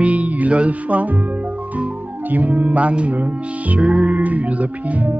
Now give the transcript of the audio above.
Smilet fra de mange søde piger.